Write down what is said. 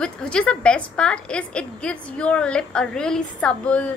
Which is the best part is it gives your lip a really supple,